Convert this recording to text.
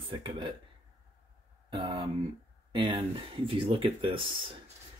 Thick of it. And if you look at this,